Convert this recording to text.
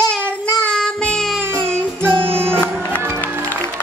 Eternamente.